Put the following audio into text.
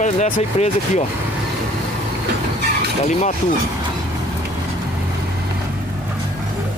Nessa empresa aqui, ó. Da Limatu.